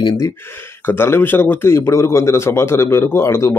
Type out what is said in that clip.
జరిగింది. ఇక ధరల విషయానికి వస్తే ఇప్పటి వరకు అందిన సమాచారం మేరకు అనంతపురం.